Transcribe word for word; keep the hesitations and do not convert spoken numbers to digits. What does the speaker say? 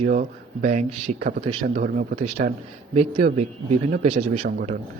Bank, শিক্ষা প্রতিষ্ঠান, ধর্মীয় প্রতিষ্ঠান, ব্যক্তি ও বিভিন্ন পেশাজীবী সংগঠন।